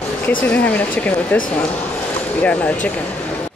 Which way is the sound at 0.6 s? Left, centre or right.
Left.